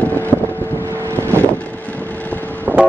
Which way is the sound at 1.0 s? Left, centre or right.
Right.